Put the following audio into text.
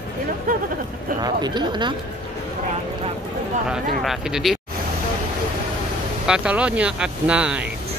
Rapido yun, ha? Rapid rapido dito. Catalonia at night.